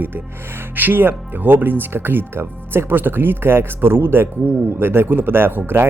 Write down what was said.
Ще є гоблінська клітка. Це просто клітка, як споруда, на яку нападає Хограйнд.